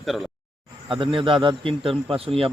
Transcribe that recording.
करावं. आदरणीय दादा 3 टर्मपासून या.